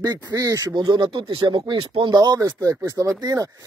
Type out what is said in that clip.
Big Fish, buongiorno a tutti, siamo qui in Sponda Ovest questa mattina.